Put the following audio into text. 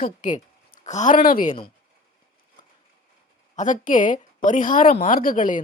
ದುಃಖಕ್ಕೆ ಕಾರಣವೇನು? ಅದಕ್ಕೆ ಪರಿಹಾರ ಮಾರ್ಗಗಳೇನು?